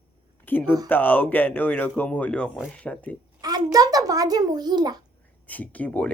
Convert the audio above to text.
কিন্তু তাও কেন এরকম হলো আমার সাথে? একদম তো বাজে মহিলা। ঠিকই বলে।